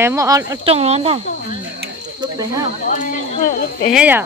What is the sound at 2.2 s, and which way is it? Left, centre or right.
Snake, centre.